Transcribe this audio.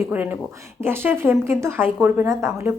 করে নেব। গ্যাসের ফ্লেম কিন্তু হাই করবে না, তাহলে।